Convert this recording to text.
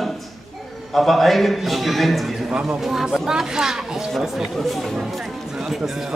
Aber eigentlich gewinnt ihr. Ich weiß nicht, dass ich.